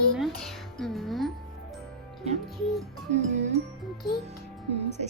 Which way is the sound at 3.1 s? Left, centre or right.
Right.